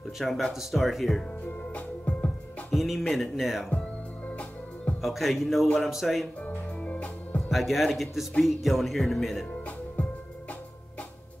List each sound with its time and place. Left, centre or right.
0.2 s speech: centre
1.4 s music: left
2.7 s speech: centre
5.0 s speech: centre
6.4 s music: left
7.5 s speech: centre
10.0 s music: left